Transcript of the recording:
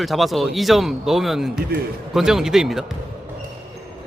잡아서 2점 넣으면 리드. 권재영 리드입니다.